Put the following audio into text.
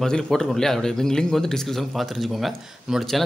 பதில் போட்டிருக்கோம் இல்லையா, அதோட லிங்க் வந்து டிஸ்கிரிப்ஷன் பார்த்து தெரிஞ்சுக்கோங்க. நம்மளோட சேனல்.